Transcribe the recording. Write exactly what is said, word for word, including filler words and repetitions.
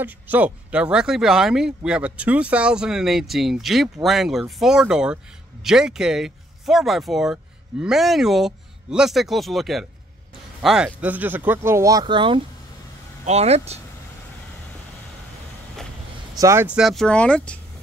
So directly behind me, we have a two thousand eighteen Jeep Wrangler four-door J K four by four manual. Let's take a closer look at it. All right, this is just a quick little walk around on it. Side steps are on it.